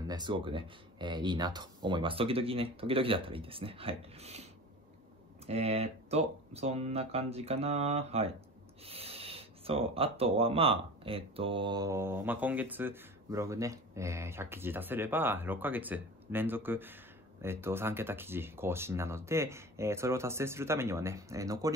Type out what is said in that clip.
ね、すごくね、いいなと思います。時々ね、時々だったらいいですね。はい。そんな感じかな。はい。そう、あとは、まあ、まあ、今月、ブログね、100記事出せれば、6ヶ月連続、3桁記事更新なので、それを達成するためにはね、残り